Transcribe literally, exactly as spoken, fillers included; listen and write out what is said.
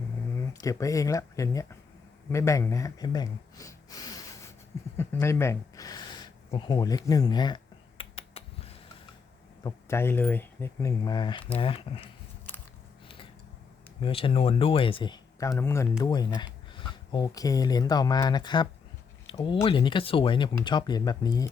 เก็บไว้เองละเหรียญเนี้ย ไม่แบ่งนะฮะไม่แบ่ง ไม่แบ่ง โอ้โห เลขหนึ่งฮะ ตกใจเลยเลขหนึ่งมานะ เนื้อชนวนด้วยสิ เจ้าน้ำเงินด้วยนะ โอเค เหรียญต่อมานะครับ โอ้ยเหรียญนี้ก็สวยเนี่ยผมชอบเหรียญแบบนี้